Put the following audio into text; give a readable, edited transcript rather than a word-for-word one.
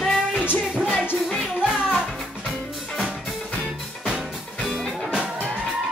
Mary J. Blige, Real Love.